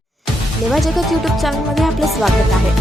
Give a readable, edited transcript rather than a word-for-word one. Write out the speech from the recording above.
लेवा जगत यूट्यूब चॅनलमध्ये आपलं स्वागत आहे.